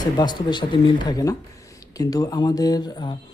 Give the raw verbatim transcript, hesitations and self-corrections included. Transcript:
বাস্তবের সাথে মিল থাকে না, কিন্তু আমাদের।